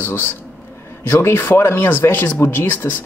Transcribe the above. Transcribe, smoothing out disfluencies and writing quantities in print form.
Joguei fora minhas vestes budistas.